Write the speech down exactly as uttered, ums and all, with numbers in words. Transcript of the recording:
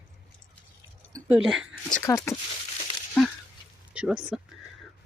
Böyle çıkarttım. Şurası.